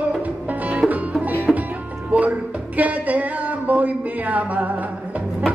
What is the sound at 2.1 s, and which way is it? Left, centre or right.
Speech, right.